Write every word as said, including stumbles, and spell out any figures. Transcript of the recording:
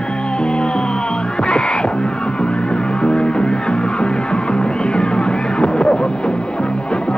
(no speech)